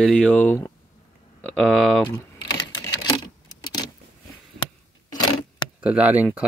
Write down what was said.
Video, because I didn't cut.